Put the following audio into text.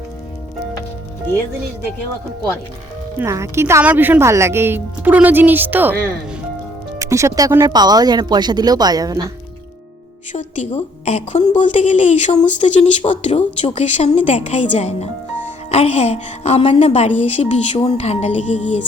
এ জিনিস দেখেও এখন করে না। না, কিন্তু আমার ভীষণ ভালো লাগে এই পুরনো জিনিস তো। হ্যাঁ। এসব তো এখন আর পাওয়াও যায় না, পয়সা দিলেও পাওয়া যাবে না। সত্যি গো, এখন বলতে গেলে এই সমস্ত জিনিসপত্র চোখের সামনে দেখাই যায় না। আর হ্যাঁ, আমার না বাড়ি এসে ভীষণ ঠান্ডা লেগে গিয়েছে।